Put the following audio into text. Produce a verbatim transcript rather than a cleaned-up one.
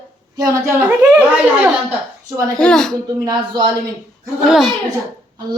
কেউ না, কেউ না। লা ইলাহা ইল্লা আনতা সুবহানাকা ইন্নী কুনতু মিনাজ জালিমিন। আল্লাহ। আল্লাহ।